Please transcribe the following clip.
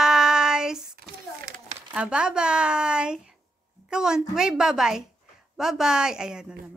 Guys! Ah, bye-bye! Come on, wave bye-bye. Bye-bye. Ayan na naman.